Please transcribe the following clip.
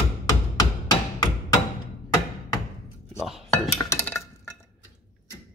Nå, fedt.